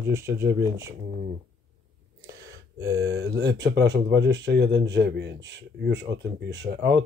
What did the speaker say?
29, przepraszam, 21:9 już o tym pisze. A.